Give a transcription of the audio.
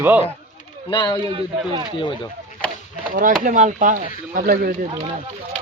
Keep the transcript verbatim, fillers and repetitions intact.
না, ওই ওই ওই ওই ওরা আসলে মাল সাপ্লাই করে দিয়ে দেবো না।